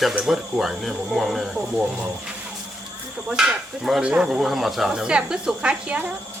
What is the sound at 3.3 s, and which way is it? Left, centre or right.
Speech, centre.